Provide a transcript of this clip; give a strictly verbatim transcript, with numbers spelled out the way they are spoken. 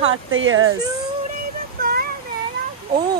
Park'tayız. Oo.